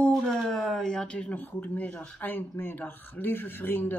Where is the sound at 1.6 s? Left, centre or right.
Left.